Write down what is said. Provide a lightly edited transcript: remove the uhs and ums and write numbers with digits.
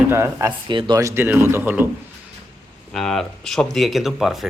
এটা আজকে 10 দিনের মতো হলো, আর সব দিকে কিন্তু পারফেক্ট।